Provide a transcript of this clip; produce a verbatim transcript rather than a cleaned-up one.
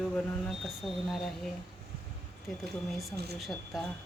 बनवणं कसं होणार आहे ते तर तुम्ही समजू शकता.